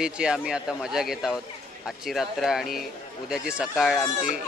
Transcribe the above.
ची आम्ही आता मजा घेत आहोत. आजची रात्र आणि उद्याची सकाळ आमची.